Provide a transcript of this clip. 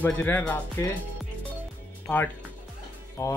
बज रहे हैं रात के 8 और।